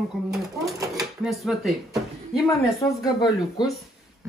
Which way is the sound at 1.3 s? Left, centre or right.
Centre.